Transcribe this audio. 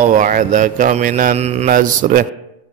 وعدك من النصر.